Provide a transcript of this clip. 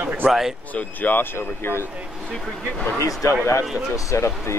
Right. So Josh over here, when he's done with that stuff, he'll set up the